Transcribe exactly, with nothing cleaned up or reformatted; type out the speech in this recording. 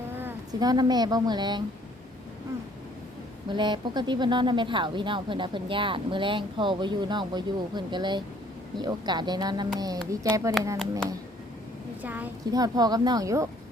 สินอนน้ำแม่บ่มื้อแรง อืม มื้อแรงปกติเพิ่นนอนนำแม่เฒ่าพี่น้องเพิ่นน่ะเพิ่นญาติมื้อแรงพ่อบ่อยู่น้องบ่อยู่เพิ่นก็เลย มีโอกาสได้นอนนำแม่ดีใจบ่ได้นอนนำแม่ ดีใจ คิดฮอดพ่อกับน้องอยู่